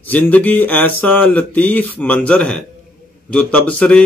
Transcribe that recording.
जिंदगी ऐसा लतीफ मंजर है जो तबसरे।